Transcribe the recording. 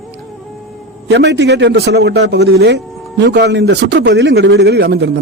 MIT gate என்று சொல்லப்பட்ட பகுதியிலே நியூ காலனி இந்த சுற்றுப்பகுதியில் எங்களுடைய வீடுகள் அமைந்திருந்தன.